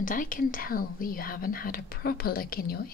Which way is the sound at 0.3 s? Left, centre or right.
Left.